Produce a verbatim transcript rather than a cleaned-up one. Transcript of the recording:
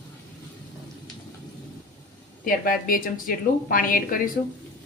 ત્યારબાદ બે ચમચી જેટલું પાણી એડ કરીશું.